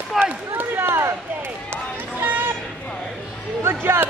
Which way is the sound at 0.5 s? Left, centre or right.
Right.